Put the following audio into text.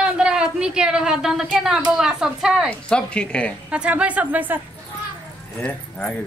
रहत नीके रहत। दंद केना बौआ सब छै? सब ठीक है। अच्छा बैसत बैसत। ए आगे।